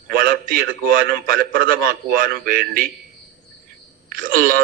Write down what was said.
വളർത്തിയെടുക്കുവാനും ഫലപ്രദമാക്കുവാനും വേണ്ടി അള്ളാഹു.